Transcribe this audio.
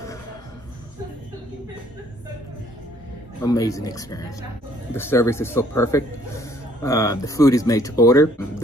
Amazing experience. The service is so perfect. The food is made to order.